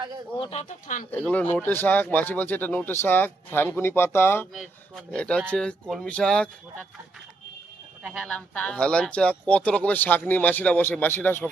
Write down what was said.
ওটা তো থান। এগুলো নোটে শাক, মাসি বলছে এটা নোটে শাক, থানকুনি পাতা, এটা হচ্ছে কলমি শাক, ওটা হেলাঞ্চা। হেলাঞ্চা, কত রকমের শাক নিয়ে মাসিরা বসে। মাসিরা সব।